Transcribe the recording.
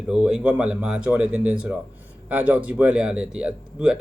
လို့အိမ်ကွက်မှာလည်းမာကြောတဲ့တင်းတင်းဆိုတော့အဲကြောင့်ဒီပွဲလေးကလည်းဒီသူ့။